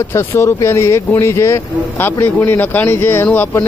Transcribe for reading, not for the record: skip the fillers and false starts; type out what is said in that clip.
600 રૂપિયાની એક ગુણી છે. આપણી ગુણી નખાણી છે, એનું આપણને.